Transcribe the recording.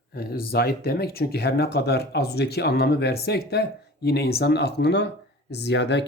Zait demek çünkü her ne kadar az önceki anlamı versek de yine insanın aklına ziyade.